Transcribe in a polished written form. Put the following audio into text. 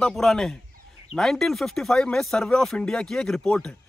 पुराने हैं। 1955 में सर्वे ऑफ इंडिया की एक रिपोर्ट है।